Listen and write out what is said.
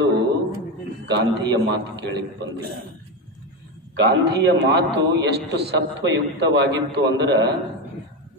ಗಾಂಧಿಯ ಮಾತು ಕೇಳಿಕ್ ಬಂದಿಲ್ಲ. ಗಾಂಧಿಯ ಮಾತು ಎಷ್ಟು ಸತ್ವಯುಕ್ತವಾಗಿತ್ತು ಅಂದ್ರೆ.